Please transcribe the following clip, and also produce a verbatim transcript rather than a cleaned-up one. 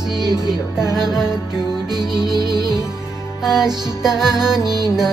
した距離明日にな。